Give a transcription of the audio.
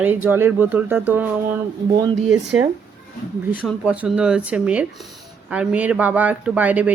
এই জলের বোতলটা তো আমার বোন দিয়েছে, ভীষণ পছন্দ হয়েছে মেয়ের। আর মেয়ের বাবা একটু বাইরে।